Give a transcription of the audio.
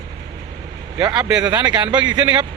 เดี๋ยวอัปเดตสถานการณ์เบิ่งอีกทีนึงครับ